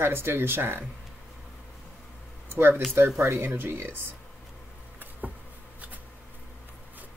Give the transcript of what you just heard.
Try to steal your shine. Whoever this third party energy is.